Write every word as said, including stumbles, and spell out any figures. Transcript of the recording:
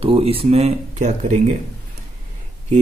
तो इसमें क्या करेंगे कि।